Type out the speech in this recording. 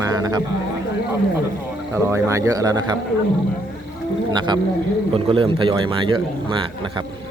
มานะครับ ทยอยมาเยอะแล้วนะครับ คนก็เริ่มทยอยมาเยอะมากนะครับ